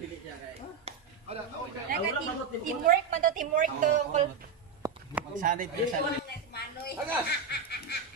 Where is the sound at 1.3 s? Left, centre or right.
Right.